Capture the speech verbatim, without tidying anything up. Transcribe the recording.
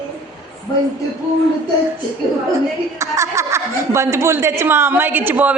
బంతి పూలు తెచ్చి. బంతి పూలు తెచ్చి మా అమ్మాయికి ఇచ్చి పోవే.